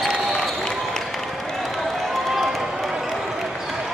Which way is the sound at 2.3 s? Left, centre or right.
Centre.